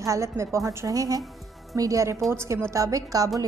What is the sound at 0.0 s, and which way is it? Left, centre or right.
A woman's voice, right.